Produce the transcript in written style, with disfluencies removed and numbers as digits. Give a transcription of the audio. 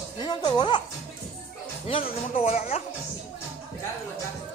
Ingon to wala. Ingon naman to wala ya.